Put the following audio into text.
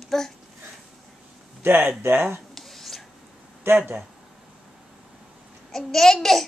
Dada. Dada. Dada.